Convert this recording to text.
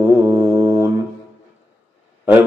أم.